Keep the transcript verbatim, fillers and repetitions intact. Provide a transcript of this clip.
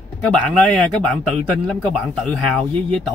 Các bạn nói các bạn tự tin lắm, các bạn tự hào với với tổ.